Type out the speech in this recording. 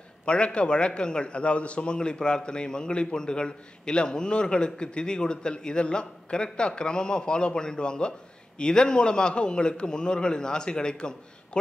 பழக்க வழக்கங்கள், அதாவது சுமங்கலி பிரார்த்தனை, மங்களி பொண்டுகள், இல்லை முன்னோர்களுக்கு திதி கொடுத்தல், இதெல்லாம் கரெக்டாக கிரமமாக ஃபாலோ பண்ணிட்டு வாங்க. இதன் மூலமாக உங்களுக்கு முன்னோர்களின் ஆசி கிடைக்கும்.